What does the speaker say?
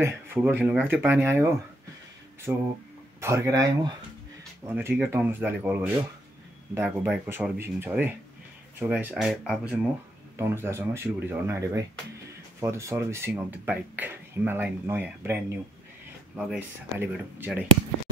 Football खेल्नु गएको थियो, पानी आयो हो। सो फर्केर आएँ म। अन्त ठिकै तनुष दाले कल गर्यो, दाको बाइकको सर्भिसिङ छ अरे। सो गाइस आयो, अब चाहिँ म तनुष दासँग सिलगढी झर्न आँटेको है for the servicing of the bike, Himalayan नयाँ ब्रान्ड न्यू। ल गाइस, अहिले भेटौँ चाँडै।